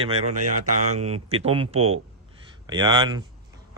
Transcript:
Mayroon na yata ang 70. Ayan.